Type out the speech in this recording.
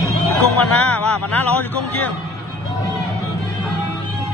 ជង្គង់វណ្ណាបាទវណ្ណាល្អជង្គង់ជាង។